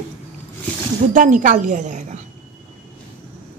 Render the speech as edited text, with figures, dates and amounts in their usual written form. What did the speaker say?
गुद्दा निकाल लिया जाएगा।